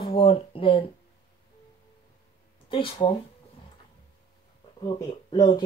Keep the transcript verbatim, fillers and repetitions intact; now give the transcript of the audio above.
One, then this one will be loading.